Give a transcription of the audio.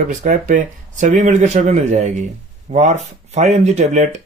Prescribe पे सभी medical store पे मिल जाएगी। Wharf 5 mg tablet.